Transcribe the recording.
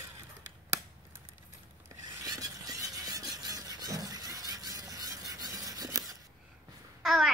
Alright.